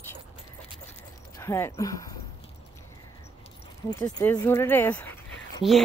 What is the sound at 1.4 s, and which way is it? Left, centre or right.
Speech, centre.